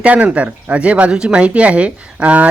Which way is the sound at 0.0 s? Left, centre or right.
Right.